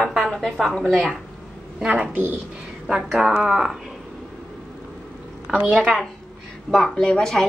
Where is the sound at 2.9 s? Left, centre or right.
Centre.